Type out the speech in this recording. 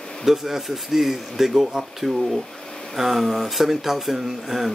Those SSDs, they go up to 7,000